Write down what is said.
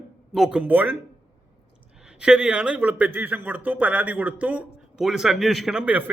നോക്കുമ്പോൾ ശരിയാണ്, ഇവള് പെറ്റീഷൻ കൊടുത്തു, പരാതി കൊടുത്തു, പോലീസ് അന്വേഷിക്കണം,